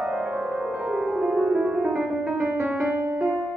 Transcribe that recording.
(no speech)